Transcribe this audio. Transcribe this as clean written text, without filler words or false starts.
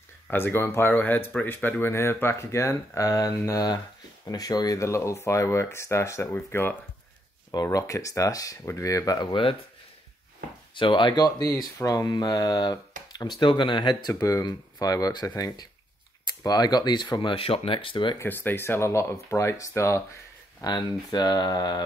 How's it going, Pyroheads? British Bedouin here, back again, and I'm going to show you the little fireworks stash that we've got, or rocket stash would be a better word. So I got these from, I'm still going to head to Boom Fireworks, I think, but I got these from a shop next to it because they sell a lot of Bright Star and